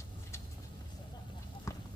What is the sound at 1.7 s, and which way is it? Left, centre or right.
Duck, centre.